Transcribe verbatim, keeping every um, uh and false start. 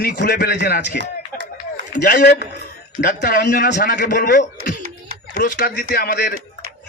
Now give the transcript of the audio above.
খুলে ফেলেছেন আজকে। যাই হোক, ডাক্তার অঞ্জনা সানাকে বলবো পুরস্কার দিতে আমাদের।